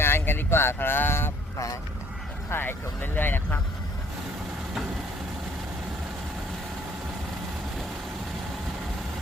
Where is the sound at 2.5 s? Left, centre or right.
Left.